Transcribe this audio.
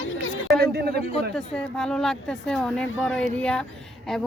উপভোগ করতেছে, ভালো লাগতেছে, অনেক বড় এরিয়া। এবং।